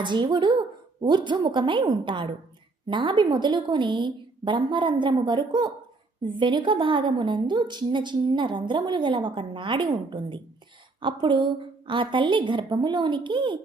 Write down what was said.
జీవుడు ఊర్ధ్వముఖమై ఉంటాడు. నాభి మొదలుకొని బ్రహ్మరంధ్రము వరకు వెనుక భాగమునందు చిన్న చిన్న రంధ్రములు గల ఒక నాడి ఉంటుంది. అప్పుడు ఆ తల్లి గర్భములోనికి.